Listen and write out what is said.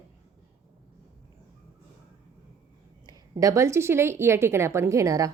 डबलची शिलाई या ठिकाणी आपण घेणार आहोत.